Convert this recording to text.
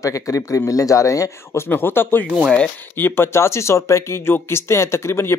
के करीब करीब मिलने जा रहे हैं। उसमें होता कुछ यूँ है कि ये 8500 रुपये की जो किस्तें हैं तकरीबन ये।